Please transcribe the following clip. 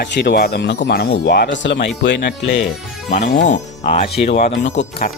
ఆశీర్వాదమునకు మనము వారసులం అయిపోయినట్లే. మనము ఆశీర్వాదమునకు.